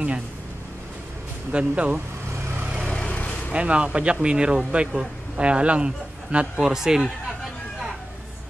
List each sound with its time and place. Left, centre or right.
1.5 s speech: right
2.6 s vehicle: centre
2.9 s vehicle: left
3.5 s a man's voice: right
6.6 s speech: centre